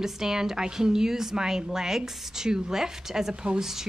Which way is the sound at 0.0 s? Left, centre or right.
Centre.